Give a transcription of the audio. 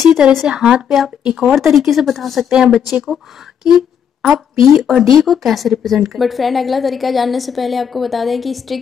इसी तरह से हाथ पे आप एक और तरीके से बता सकते हैं बच्चे को कि आप बी और डी को कैसे रिप्रेजेंट करें। बट फ्रेंड, अगला तरीका जानने से पहले आपको बता दें कि स्ट्रिक।